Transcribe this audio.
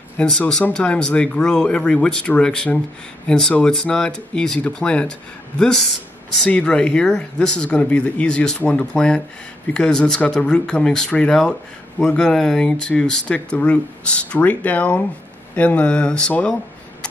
And so sometimes they grow every which direction, and so it's not easy to plant. This seed right here, this is going to be the easiest one to plant because it's got the root coming straight out. We're going to stick the root straight down in the soil.